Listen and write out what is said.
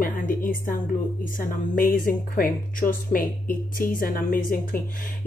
And the instant glow is an amazing cream. Trust me, it is an amazing cream.